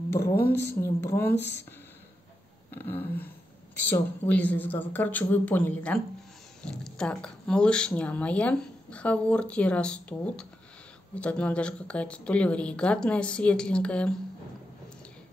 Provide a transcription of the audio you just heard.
Бронз, не бронз. Все, вылезло из головы. Короче, вы поняли, да? Так, малышня моя. Хаворти растут. Вот одна даже какая-то то ли варигатная, светленькая.